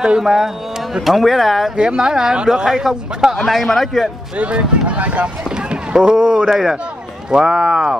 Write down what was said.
Tư mà. Không biết là thì em nói là được hay không, thợ này mà nói chuyện. Ô đây là wow.